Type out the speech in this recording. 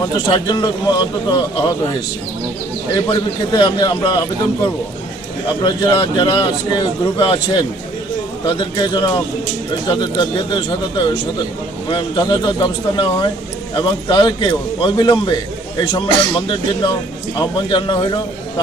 50-60 জন লোক অন্তত আহত হয়েছে। এই পরিপ্রেক্ষিতে আমরা আবেদন করব, আপনারা যারা যারা আজকে গ্রুপে আছেন তাদেরকে যেন যাদের বিরুদ্ধে যথাযথ ব্যবস্থা নেওয়া হয় এবং তাদেরকে অবিলম্বে এই সম্মেলন বন্ধের জন্য আহ্বান জানানো হলো।